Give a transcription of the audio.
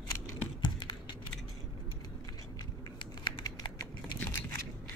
(no speech)